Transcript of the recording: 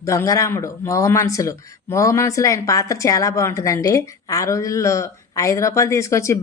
దొంగరాముడు, మూగ మనసులు. మూగ మనసులు ఆయన పాత్ర చాలా బాగుంటుందండి. ఆ రోజుల్లో 5 రూపాయలు తీసుకొచ్చి.